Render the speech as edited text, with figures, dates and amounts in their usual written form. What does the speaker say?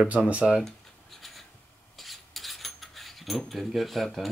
Ribs on the side. Oh, didn't get it that time.